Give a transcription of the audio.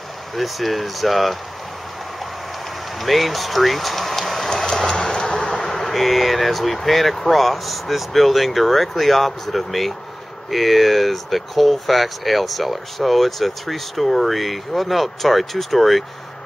This is Main Street, and as we pan across, this building directly opposite of me is the Colfax Ale Cellar. So it's a three-story, well, no, sorry, two-story.